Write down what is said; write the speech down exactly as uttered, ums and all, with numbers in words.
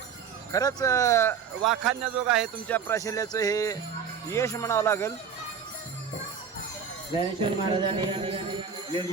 खरंच अ, वाखाणण्याजोग आहे तुमच्या प्रशालेचं हे यश म्हणावं लागेल. ज्ञानेश्वर महाराजांनी.